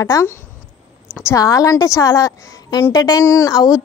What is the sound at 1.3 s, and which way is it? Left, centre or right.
A woman's voice, left.